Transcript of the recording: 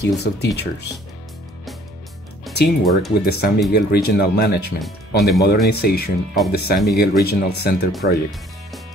Skills of teachers. Teamwork with the San Miguel Regional Management on the modernization of the San Miguel Regional Center project.